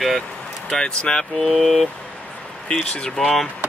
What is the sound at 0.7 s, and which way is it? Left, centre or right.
Speech, centre.